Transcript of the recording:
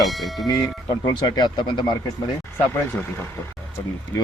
होते. तुम्ही कंट्रोलसाठी आतापर्यंत मार्केटमध्ये सापळेच होती फक्त, पण.